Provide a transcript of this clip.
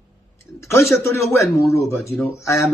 Kò ń ṣe torí owó ẹ̀ ní mò ń ro, but I am.